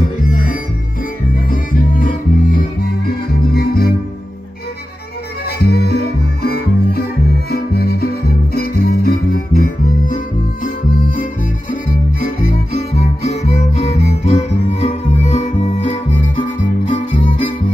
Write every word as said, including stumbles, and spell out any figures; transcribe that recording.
Ahorita.